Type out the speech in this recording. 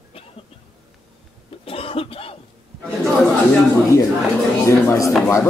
Here,